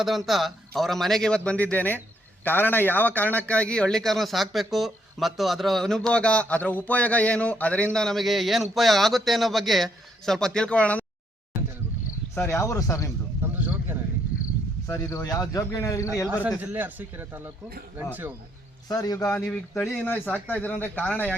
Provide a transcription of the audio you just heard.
ಅಂತ ಅವರ ಮನೆಗೆ ಇವತ್ತು ಬಂದಿದ್ದೇನೆ. ಕಾರಣ, ಯಾವ ಕಾರಣಕ್ಕಾಗಿ ಹಳ್ಳಿಕಾರನ್ನ ಸಾಕಬೇಕು ಮತ್ತು ಅದರ ಅನುಭೋಗ, ಅದರ ಉಪಯೋಗ ಏನು, ಅದರಿಂದ ನಮಗೆ ಏನು ಉಪಯೋಗ ಆಗುತ್ತೆ ಅನ್ನೋ ಬಗ್ಗೆ ಸ್ವಲ್ಪ ತಿಳ್ಕೊಳ್ಳೋಣ. ಸರ್, ಯಾವ ಊರು ಸರ್ ನಿಮ್ಮದು? ನಮ್ದು ಜೋಡ್ಗೆನಹಳ್ಳಿ. ಸರ್, ಇದು ಯಾವ ಜೋಬ್ಗಿಣಿ ಎಲ್ಲಿ ಬರುತ್ತೆ? ಹಾಸನ ಜಿಲ್ಲೆ, ಅರಸೀಕೆರೆ ತಾಲೂಕು, ಗಂಡಸಿ ಹೋಬಳಿ. ಸರ್, ಈಗ ನೀವು ಈಗ ತಳಿನ ಸಾಕ್ತಾ ಇದ್ದೀರ ಅಂದ್ರೆ ಕಾರಣ ಯಾಕೆ?